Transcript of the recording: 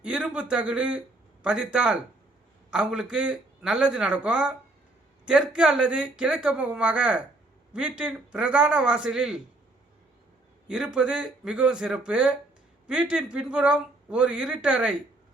இரும்பு தகடு பதித்தால் அவங்களுக்கு நல்லது நடக்கும். தெற்கு அல்லது கிழக்கு முகமாக வீட்டின் பிரதான வாசலில் இருப்பது மிகவும் சிறப்பு. வீட்டின் பின்புறம் ஒரு இருட்டறை.